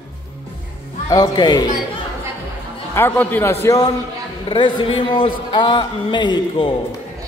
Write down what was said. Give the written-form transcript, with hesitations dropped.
Ok. A continuación, recibimos a México.